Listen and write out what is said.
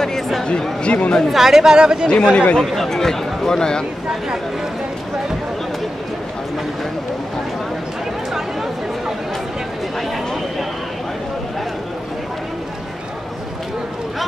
जी जी मोना जी। 12:30 बजे। जी मोनिका जी। कौन आया?